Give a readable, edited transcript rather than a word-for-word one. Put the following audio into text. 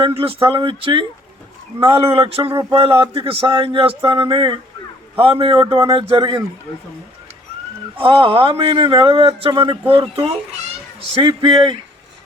సెంట్లు స్థలం ఇచ్చి 4 లక్షల రూపాయల ఆర్థిక సాయం చేస్తానని హామీ ఇవ్వటం అనేది జరిగింది. ఆ హామీని నెరవేర్చమని కోరుతూ సిపిఐ.